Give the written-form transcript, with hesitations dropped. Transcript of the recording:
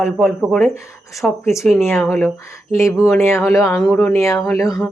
অল্প অল্প করে সব কিছুই নেওয়া হলো, লেবুও নেওয়া হলো, আঙুরও নেওয়া হলো।